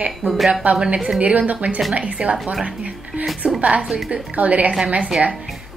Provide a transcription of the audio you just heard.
Beberapa menit sendiri untuk mencerna isi laporannya. Sumpah asli itu kalau dari SMS ya.